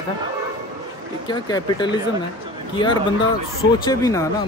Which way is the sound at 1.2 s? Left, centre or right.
Centre.